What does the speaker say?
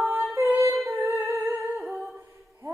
Vi møde.